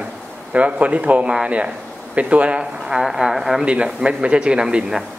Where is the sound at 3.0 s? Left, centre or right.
Centre.